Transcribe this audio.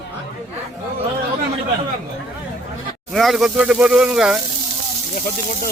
முதலாவது கொத்து வெட்டு போட்டு. கொத்தி போட்டு.